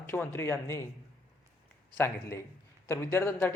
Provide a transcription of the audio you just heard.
मुख्यमंत्री यांनी सांगितले. तर विद्यार्थ्यांसाठी.